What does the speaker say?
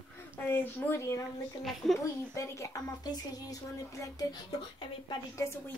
My name's Moody and I'm looking like a boy. You better get out my face cause you just wanna be like this. Yo, everybody that's the way.